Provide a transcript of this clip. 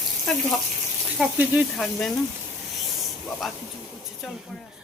আর সব কিছুই থাকবে না। বাবা কিছু করছে, চল পরে।